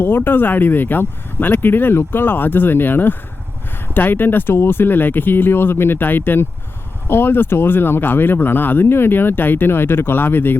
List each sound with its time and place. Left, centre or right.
0.0 s speech: left